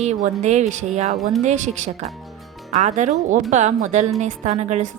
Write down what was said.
ಒಂದೇ ವಿಷಯ, ಒಂದೇ ಶಿಕ್ಷಕ. ಆದರೂ ಒಬ್ಬ ಮೊದಲನೇ ಸ್ಥಾನ ಗಳಿಸುತ್ತಾನೆ.